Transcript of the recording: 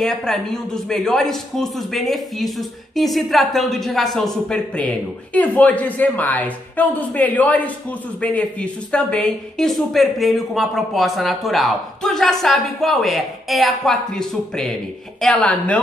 É para mim um dos melhores custos-benefícios em se tratando de ração super premium. E vou dizer mais, é um dos melhores custos-benefícios também em super premium com uma proposta natural. Tu já sabe qual é, é a Quatri Supreme. Ela não